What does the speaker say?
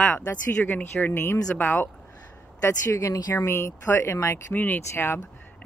That's who you're going to hear names about. That's who you're going to hear me put in my community tab.